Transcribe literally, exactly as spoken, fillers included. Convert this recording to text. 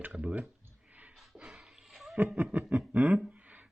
Były.